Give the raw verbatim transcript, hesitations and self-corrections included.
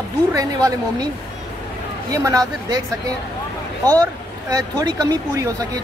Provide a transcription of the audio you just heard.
दूर रहने वाले मोमिनीन ये मनाजिर देख सकें और थोड़ी कमी पूरी हो सके।